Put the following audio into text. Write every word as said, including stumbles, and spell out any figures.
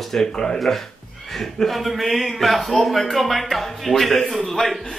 Still cry. Under me, mijn god, mijn kom, mijn kantje. Jezus, wait.